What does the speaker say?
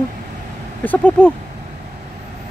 It's a poo-poo.